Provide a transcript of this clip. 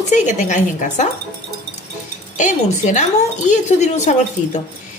Y que tengáis en casa. Emulsionamos y esto tiene un saborcito.